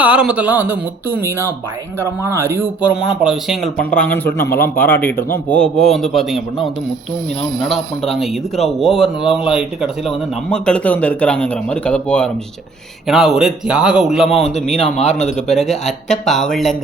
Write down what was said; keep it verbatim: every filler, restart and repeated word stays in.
ஆரம்பத்திலலாம் வந்து முத்து மீனா பயங்கரமான அறிவுபூர்வமான பல விஷயங்கள் பண்ணுறாங்கன்னு சொல்லிட்டு நம்மலாம் பாராட்டிக்கிட்டு இருந்தோம். போக போக வந்து பார்த்திங்க அப்படின்னா வந்து முத்து மீனாவும் என்னடா பண்ணுறாங்க, எதுக்குறா ஓவர் நல்லவங்களாகிட்டு கடைசியில் வந்து நம்ம கழுத்தை வந்து இருக்கிறாங்கிற மாதிரி கதை போக ஆரம்பிச்சிச்சு. ஏன்னா ஒரே தியாக உள்ளமாக வந்து மீனா மாறினதுக்கு பிறகு அத்தை பாவலங்க.